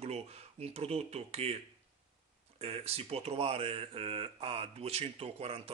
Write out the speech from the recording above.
Un prodotto che si può trovare a 249